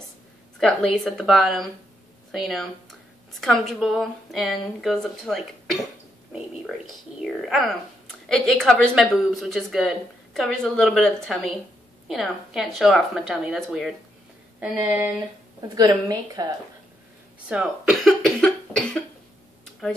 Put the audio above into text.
It's got lace at the bottom, so you know, it's comfortable and goes up to like maybe right here. I don't know. It covers my boobs, which is good. Covers a little bit of the tummy. You know, can't show off my tummy. That's weird. And then let's go to makeup. So I